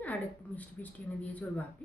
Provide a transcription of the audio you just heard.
আর একটু মিষ্টি ফিষ্টি এনে দিয়েছে ওর বাপি।